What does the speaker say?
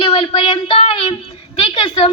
लेवलपर्यंत आहे. ते कसं?